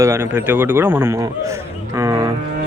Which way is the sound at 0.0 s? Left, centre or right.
Centre.